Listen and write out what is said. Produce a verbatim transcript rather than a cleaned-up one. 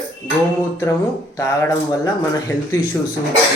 గోమూత్రము తాగడం వల్ల మన హెల్త్ ఇష్యూస్.